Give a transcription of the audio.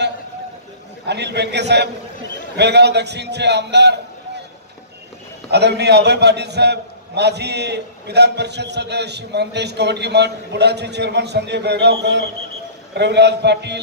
अनिल बेनके साहेब, बेळगाव दक्षिणचे आमदार आदरणीय अभय पाटील साहेब, माजी विधान परिषद सदस्य महंतेश कवटगी मठ, बुडाचे चेअरमन संजय बेळगावकर, रविराज पाटील.